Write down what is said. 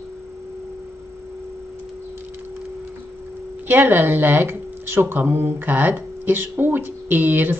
Jelenleg sok a munkád, és úgy érzed,